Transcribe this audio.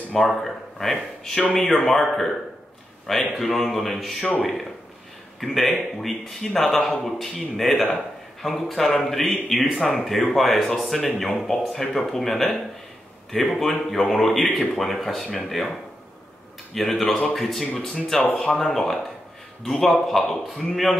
Marker, right? Show me your marker, right? 그런 거는 show예요. 근데 우리 티 나다 하고 티 내다 한국 사람들이 일상 대화에서 쓰는 용법 살펴보면은 대부분 영어로 이렇게 번역하시면 돼요. 예를 들어서 그 친구 진짜 화난 것 같아. 누가 봐도 분명히.